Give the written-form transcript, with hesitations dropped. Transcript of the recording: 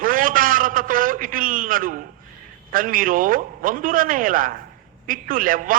మహోదారతతో ఇటుల్ నడు తన్విరో వందురనేల ఇట్లు లెవ్వా.